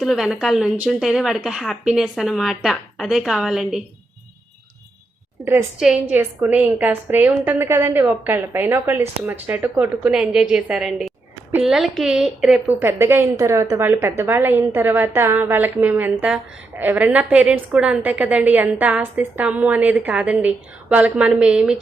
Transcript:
వెనకాల నుంచుంటేనే వాడికి హ్యాపీనెస్ అనమాట. అదే కావాలండి. డ్రెస్ చేంజ్ చేసుకుని ఇంకా స్ప్రే ఉంటుంది కదండి, ఒక్కళ్ళ పైన ఒకళ్ళు ఇష్టం వచ్చినట్టు కొట్టుకుని ఎంజాయ్ చేశారండి. పిల్లలకి రేపు పెద్దగా అయిన తర్వాత, వాళ్ళు పెద్దవాళ్ళు అయిన తర్వాత వాళ్ళకి మేము ఎంత, ఎవరన్నా పేరెంట్స్ కూడా అంతే కదండి, ఎంత ఆస్తి ఇస్తాము అనేది కాదండి, వాళ్ళకి మనం ఏమి